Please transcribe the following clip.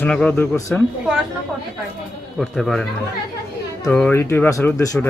পড়াশোনা কত দূর করছেন? পড়াশোনা করতে পারিনি। করতে পারেন না। তো ইউটিউবে আসার উদ্দেশ্যটা?